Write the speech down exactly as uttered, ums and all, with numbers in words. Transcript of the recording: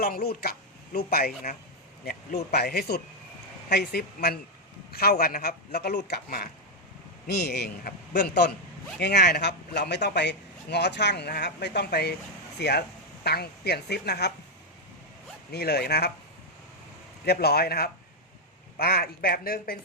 ลองรูดกลับรูดไปนะ เนี่ยรูดไปให้สุด ให้ซิปมันเข้ากันนะครับ แล้วก็รูดกลับมา นี่เองครับ เบื้องต้นง่าย ๆนะครับ เราไม่ต้องไปง้อช่างนะครับ ไม่ต้องไปเสียตังค์เปลี่ยนซิปนะครับ นี่เลยนะครับ เรียบร้อยนะครับ มาอีกแบบหนึ่งเป็น